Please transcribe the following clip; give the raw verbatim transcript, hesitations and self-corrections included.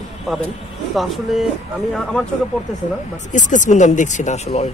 পাবেন। তো আসলে আমি আমার চোখে পড়তেছে না, বাট স্ক্র্যাচ কিন্তু আমি দেখছি না আসলে।